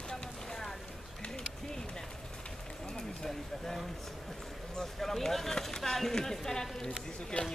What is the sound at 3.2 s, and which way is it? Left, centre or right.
Speech, centre.